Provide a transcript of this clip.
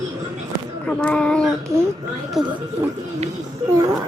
봐봐요, 여기 이렇게 있습니다.